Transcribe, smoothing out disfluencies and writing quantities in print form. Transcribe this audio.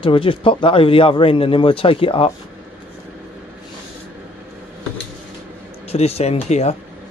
So we'll just pop that over the other end and then we'll take it up to this end here.